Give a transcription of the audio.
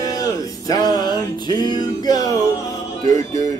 It's time to go. Do, do,